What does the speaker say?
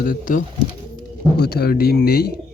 তো কোথাও ডিম নেই।